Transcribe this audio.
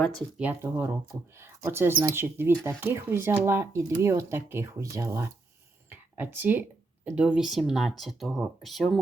25-го року. Оце, значить, дві таких узяла і дві отаких узяла. А ці до 18-го, 7.